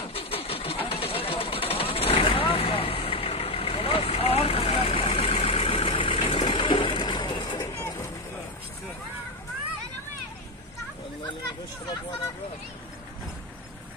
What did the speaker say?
والله لا بشرب ولا باكل.